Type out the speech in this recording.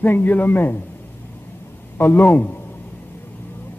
Singular man, alone.